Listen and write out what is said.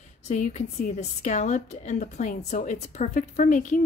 So you can see the scalloped and the plain. So it's perfect for making